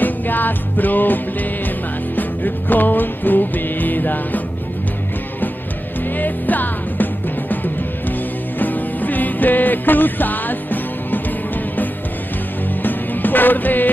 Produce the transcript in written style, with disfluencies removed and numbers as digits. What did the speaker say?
Tengas problemas con tu vida. Esa, si te cruzas por